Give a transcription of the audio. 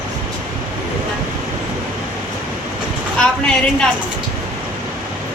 આ આપણે એરંડાનો.